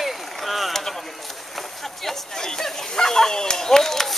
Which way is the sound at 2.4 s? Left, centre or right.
Centre.